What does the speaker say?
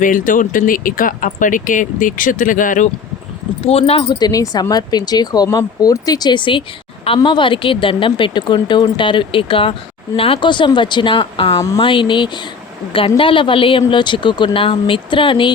వెళ్తూ ఉంటుంది. ఇక అప్పటికే దీక్షితులు గారు పూర్ణాహుతిని సమర్పించి హోమం పూర్తి చేసి అమ్మవారికి దండం పెట్టుకుంటూ ఉంటారు. ఇక నా కోసం వచ్చిన ఆ అమ్మాయిని, గండాల వలయంలో చిక్కుకున్న మిత్రాని.